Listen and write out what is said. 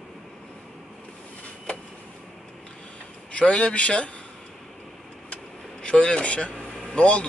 Şöyle bir şey. Şöyle bir şey. Ne oldu?